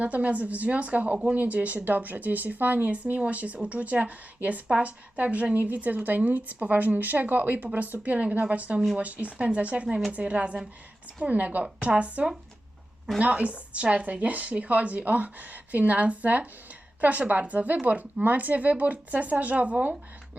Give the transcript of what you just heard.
Natomiast w związkach ogólnie dzieje się dobrze, dzieje się fajnie, jest miłość, jest uczucie, jest paść, także nie widzę tutaj nic poważniejszego i po prostu pielęgnować tą miłość i spędzać jak najwięcej razem wspólnego czasu. No i strzelce, jeśli chodzi o finanse, proszę bardzo, wybór. Macie wybór cesarzową.